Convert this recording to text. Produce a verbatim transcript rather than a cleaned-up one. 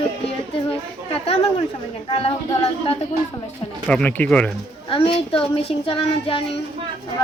বিয়েতে হোক, তাতে আমার কোনো সমস্যা নেই। কালা হোক, ধলা হোক, তাতে কোনো সমস্যা নেই। তো আপনি কি করেন? আমি তো মেশিন চালানো জানি।